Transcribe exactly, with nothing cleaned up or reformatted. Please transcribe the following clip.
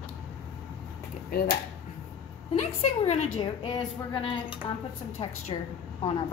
Get rid of that. The next thing we're gonna do is we're gonna um, put some texture on our